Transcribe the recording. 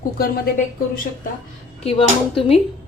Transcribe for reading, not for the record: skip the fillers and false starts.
कुकरमध्ये बेक करू शकता किंवा मग तुम्ही.